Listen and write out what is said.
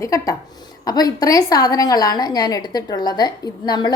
കേട്ടോ. അപ്പോൾ ഇത്രയും സാധനങ്ങളാണ് ഞാൻ എടുത്തിട്ടുള്ളത്. ഇത് നമ്മൾ